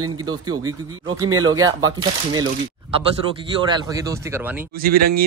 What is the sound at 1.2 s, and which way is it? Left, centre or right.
Speech, centre.